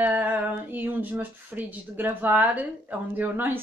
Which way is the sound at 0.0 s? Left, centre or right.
Right.